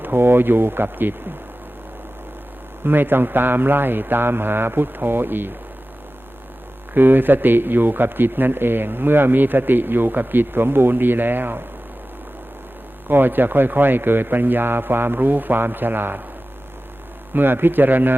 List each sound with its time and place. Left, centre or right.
0.0 s a man's voice: right
2.8 s a man's voice: right
6.9 s a man's voice: right
13.1 s a man's voice: right
17.3 s a man's voice: right